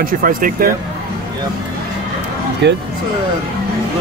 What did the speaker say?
Country fried steak there? Yep. Good? It's a